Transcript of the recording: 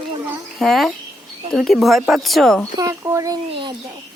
হ্যাঁ, তুমি কি ভয় পাচ্ছ? হ্যাঁ, করে নিয়ে যাও।